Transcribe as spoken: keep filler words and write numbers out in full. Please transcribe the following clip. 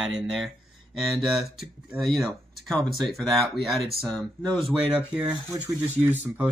In there. And uh, to, uh, you know, to compensate for that, we added some nose weight up here, which we just used some post.